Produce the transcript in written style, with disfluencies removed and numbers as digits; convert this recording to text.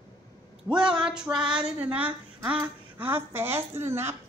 Well, I tried it and I fasted and I